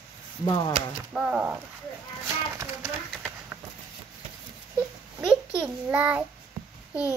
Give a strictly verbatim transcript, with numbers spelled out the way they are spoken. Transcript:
Bò. Bò. Biết like.